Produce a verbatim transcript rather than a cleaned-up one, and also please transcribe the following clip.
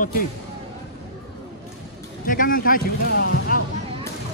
Fourteen。你刚刚开球的啊。